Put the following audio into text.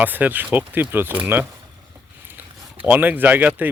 মাছের শক্তি প্রচুর না? অনেক জায়গাতেই।